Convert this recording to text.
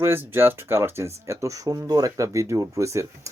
Dress just colour change, এত সুন্দর একটা ভিডিও ড্রেসের।